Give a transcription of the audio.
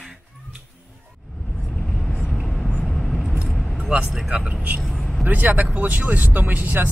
Классный кадр очень. Друзья, так получилось, что мы сейчас